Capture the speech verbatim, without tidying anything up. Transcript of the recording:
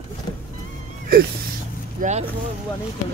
यार वो नहीं।